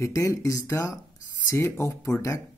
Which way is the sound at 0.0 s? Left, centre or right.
Left.